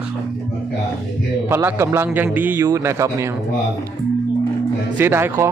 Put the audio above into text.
พละกำลังยังดีอยู่นะครับเนี่ย เสียดายของ